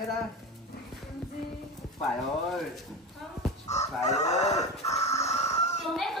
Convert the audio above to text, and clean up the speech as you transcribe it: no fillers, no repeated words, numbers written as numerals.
Phải rồi. Phải rồi.